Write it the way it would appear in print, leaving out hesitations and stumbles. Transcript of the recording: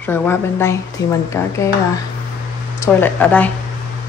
Rồi qua bên đây thì mình có cái toilet ở đây.